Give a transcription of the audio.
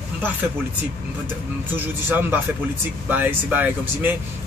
M pa fè politik, m toujou di sa, m pa fè politik, bagay se bagay kòmsi, men.